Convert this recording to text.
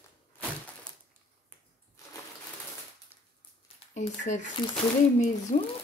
Et celle-ci, c'est les maisons.